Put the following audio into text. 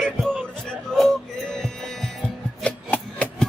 করছে তোকে।